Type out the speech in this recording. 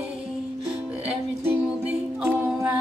But everything will be alright.